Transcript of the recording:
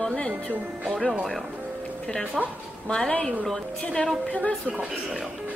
좀 어려워요. 그래서 말라이어로 제대로 표현할 수가 없어요.